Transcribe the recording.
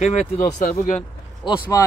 Kıymetli dostlar, bugün Osman.